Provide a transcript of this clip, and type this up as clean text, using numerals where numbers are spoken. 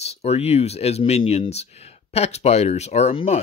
Or use as minions. Pack spiders are a must.